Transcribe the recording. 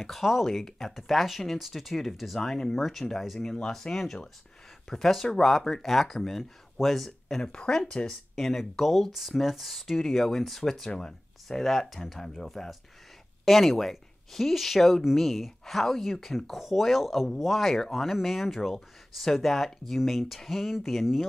Colleague at the Fashion Institute of Design and Merchandising in Los Angeles. Professor Robert Ackerman was an apprentice in a goldsmith studio in Switzerland. Say that 10 times real fast. Anyway, he showed me how you can coil a wire on a mandrel so that you maintain the anneal.